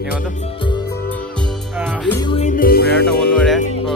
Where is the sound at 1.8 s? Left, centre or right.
Centre; by 3.1 s left.